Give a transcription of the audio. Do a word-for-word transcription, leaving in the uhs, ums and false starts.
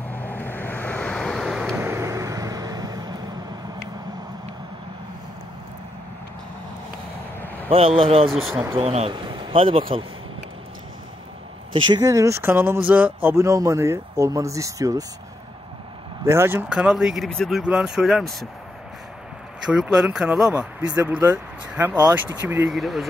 Hay Allah razı olsun Abdurrahman abi. Hadi bakalım. Teşekkür ediyoruz. Kanalımıza abone olmanı, olmanızı istiyoruz. Reha'cığım, kanalla ilgili bize duygularını söyler misin? Çocukların kanalı ama biz de burada hem ağaç dikimiyle ilgili özel